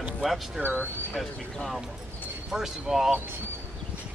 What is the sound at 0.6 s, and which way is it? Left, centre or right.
Speech, right.